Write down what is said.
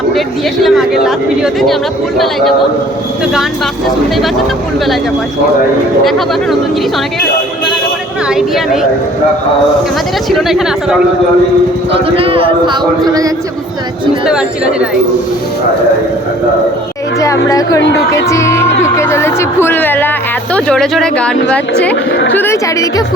Update দিয়েছিলাম আগের last ভিডিওতে যে আমরা ফুল মেলায় যাবো। তো গান বাজছে শুনতেই পাচ্ছেন, তো ফুল মেলায় যাবো আজকে। দেখাবো একটা নতুন জিনিস। অনেকে ফুল মেলার ব্যাপারে কোনো আইডিয়া নেই, আমাদেরও ছিল না এখানে আসার আগে। কতটা সাউন্ড শোনা যাচ্ছে বুঝতে পারছি না। বুঝতে পারছি না সেটাই। এই যে আমরা এখন ঢুকেছি, ঢুকে চলেছি ফুলমেলা। এত জোরে জোরে গান বাজছে, শুধু চারিদিকে।